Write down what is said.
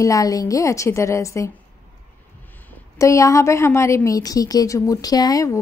मिला लेंगे अच्छी तरह से। तो यहाँ पे हमारे मेथी के जो मुठिया है वो